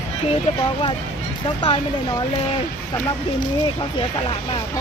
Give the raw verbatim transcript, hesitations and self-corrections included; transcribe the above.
คือจะบอกว่าน้องตอยไม่ได้นอนเลยสำหรับคืนนี้เขาเสียสละมากเขา